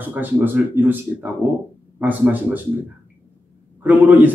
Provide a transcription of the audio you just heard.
약속하신 것을 이루시겠다고 말씀하신 것입니다. 그러므로 이